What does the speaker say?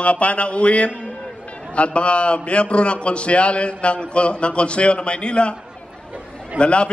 Mga panauhin at mga miyembro ng konseho ng Maynila, lalapit.